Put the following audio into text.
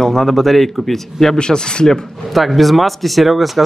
Надо батарейки купить. Я бы сейчас ослеп. Так, без маски Серега сказал.